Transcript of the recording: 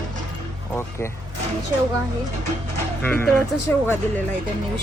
Okay. आणि शेवगा आहे, पितळाचा शेवगा दिलेला आहे त्यांनी.